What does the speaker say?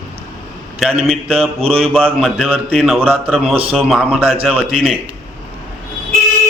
त्यानिमित्त पूर्व विभाग मध्यवर्ती नवरात्र महोत्सव महामंडळाच्या वतीने.